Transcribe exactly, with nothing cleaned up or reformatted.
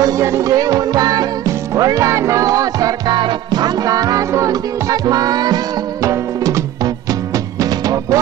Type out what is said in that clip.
घेवन वार व्हडला नवो सरकार आमकां हांसोन दिवसात मार.